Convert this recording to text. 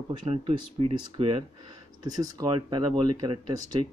Proportional to speed square. This is called parabolic characteristic.